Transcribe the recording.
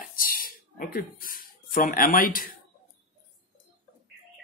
Okay, from amide.